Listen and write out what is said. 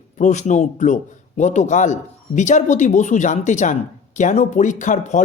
প্রশ্ন উঠল গতকাল। বিচারপতি বসু জানতে চান, কেন পরীক্ষার ফল